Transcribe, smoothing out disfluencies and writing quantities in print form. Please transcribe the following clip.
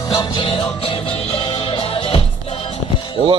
Olay.